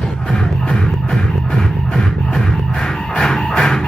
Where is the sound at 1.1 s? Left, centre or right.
Centre.